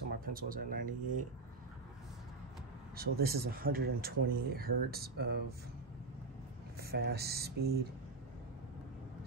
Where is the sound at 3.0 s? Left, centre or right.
Right.